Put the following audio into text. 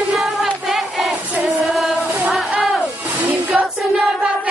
Know about vectors, oh, oh, oh. You've got to know about.